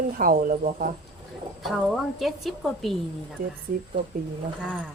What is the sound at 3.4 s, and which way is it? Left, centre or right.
Speech, right.